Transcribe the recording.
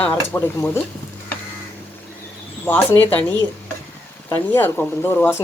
அரைச்சி போட்டு வைக்கும்போது வாசனையே தனியாக இருக்கும். இந்த ஒரு வாசனை.